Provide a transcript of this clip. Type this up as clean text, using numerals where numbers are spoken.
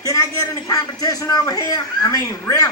Can I get in the competition over here? I mean, really?